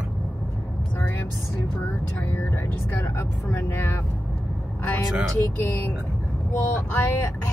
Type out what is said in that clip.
Sorry, I'm super tired. I just got up from a nap. I am taking, well, I